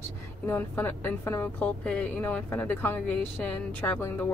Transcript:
You know, in front of a pulpit, you know, in front of the congregation, traveling the world.